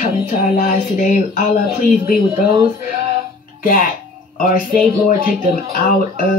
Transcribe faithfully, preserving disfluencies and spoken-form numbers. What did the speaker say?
Come into our lives today. Allah, please be with those that are safe, Lord. Take them out of